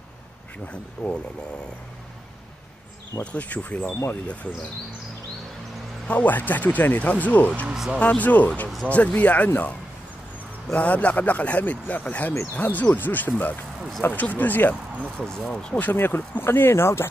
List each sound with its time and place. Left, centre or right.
0.7 s speech: left
3.3 s speech: left
6.0 s speech: left
7.6 s speech: centre
8.0 s speech: left
15.3 s speech: centre
15.9 s speech: left